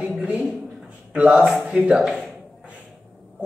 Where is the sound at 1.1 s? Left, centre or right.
Right.